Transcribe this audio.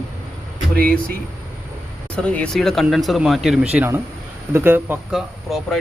ഒരു ACയുടെ കണ്ടൻസർ മാറ്റിയൊരു മെഷീനാണ്. ഇതൊക്കെ പക്ക പ്രോപ്പറായിട്ട്.